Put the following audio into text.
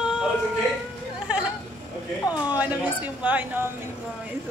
Oh, it's okay? Okay. Oh, namiss ko yung bahay namin, guys.